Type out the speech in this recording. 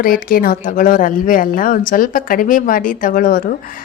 ರೇಟ್ಗೆ ನಾವು ತಗೊಳ್ಳೋರು ಅಲ್ವೇ ಅಲ್ಲ, ಒಂದು ಸ್ವಲ್ಪ ಕಡಿಮೆ ಮಾಡಿ ತಗೊಳ್ಳೋರು.